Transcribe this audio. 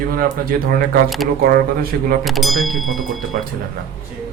জীবনে আপনার যে ধরনের কাজগুলো করার কথা সেগুলো আপনি কোনোটাই ঠিক মতো করতে পারছিলেন না।